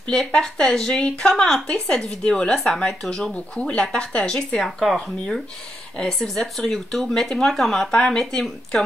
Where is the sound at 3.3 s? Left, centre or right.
Centre.